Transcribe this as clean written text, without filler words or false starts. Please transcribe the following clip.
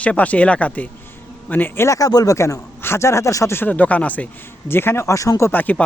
আশেপাশে এলাকাতে, মানে এলাকা বলবো কেন, হাজার হাজার শত শত দোকান আছে যেখানে অসংখ্য পাখি পাওয়া।